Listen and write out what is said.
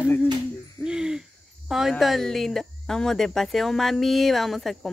Ay, tan linda. Vamos de paseo, mami. Vamos a comer.